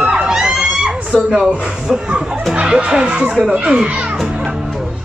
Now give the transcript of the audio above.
So no, the tent's just gonna.